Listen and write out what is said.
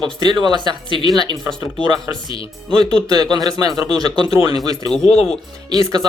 Обстрілювалася цивільна інфраструктура Росії. Ну і тут конгресмен зробив вже контрольний вистріл у голову і сказав.